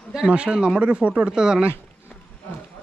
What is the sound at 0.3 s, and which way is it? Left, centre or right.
Speech, right.